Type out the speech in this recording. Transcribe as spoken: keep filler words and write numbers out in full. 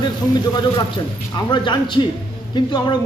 সঙ্গে যোগাযোগ রাখছেন, আমরা জানছি, কিন্তু আমরা।